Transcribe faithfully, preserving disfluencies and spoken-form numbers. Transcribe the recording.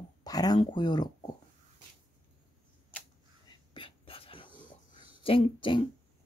바람 고요롭고 햇볕 따사롭고 쨍쨍.